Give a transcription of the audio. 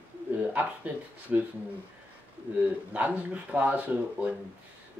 Abschnitt zwischen Nansenstraße und